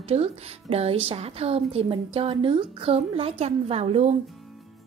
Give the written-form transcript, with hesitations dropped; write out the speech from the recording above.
Trước, đợi sả thơm thì mình cho nước khóm lá chanh vào luôn.